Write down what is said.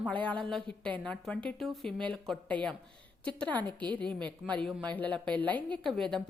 మలయాళంలో హిట్ అయిన 22 ఫిమేల్ కొట్టయం చిత్రానికి రీమేక్ మరియు మహిళలపై లైంగిక వేధింపుల.